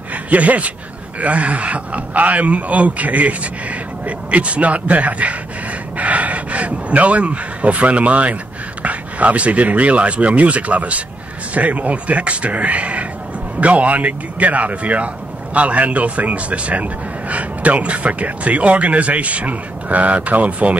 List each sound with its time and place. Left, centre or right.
0.1 s speech: right